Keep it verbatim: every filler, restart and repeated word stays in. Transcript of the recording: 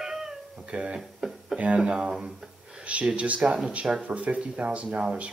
Okay, and um, she had just gotten a check for fifty thousand dollars.